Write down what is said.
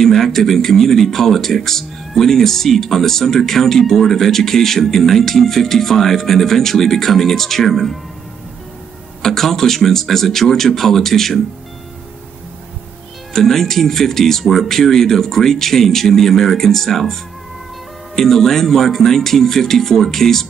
Active in community politics, winning a seat on the Sumter County Board of Education in 1955 and eventually becoming its chairman. Accomplishments as a Georgia politician. The 1950s were a period of great change in the American South. In the landmark 1954 case